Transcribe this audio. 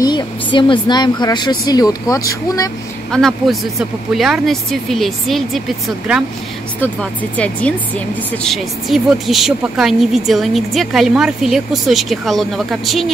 И все мы знаем хорошо селедку от шхуны. Она пользуется популярностью. Филе сельди 500 грамм 121,76. И вот еще пока не видела нигде кальмар филе кусочки холодного копчения.